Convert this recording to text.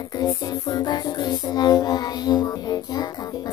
Crystal full पर जो crystal लगे हुए आ रहे हैं वो लड़कियां काफी।